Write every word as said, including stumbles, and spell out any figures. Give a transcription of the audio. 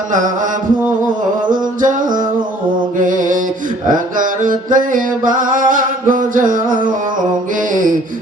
भूल जाओगे, अगर तैबा को जाओगे।